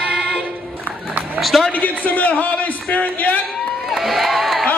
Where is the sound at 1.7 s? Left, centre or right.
Left.